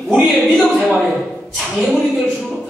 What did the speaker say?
우리의 믿음 생활에 장애물이 될 수는 없다.